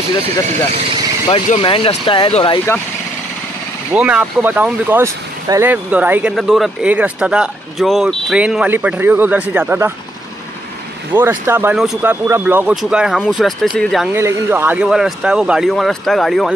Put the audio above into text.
सीधा सीधा सीधा। बट जो मेन रास्ता है दोराई का वो मैं आपको बताऊं, because पहले दोराई के अंदर एक रास्ता था जो ट्रेन वाली पटरियों के उधर से जाता था, वो रास्ता बंद हो चुका है, पूरा ब्लॉक हो चुका है। हम उस रास्ते से जाएंगे, लेकिन जो आगे वाला रास्ता है वो गाड़ियों वाला रास्ता है, गाड़ियों वाले।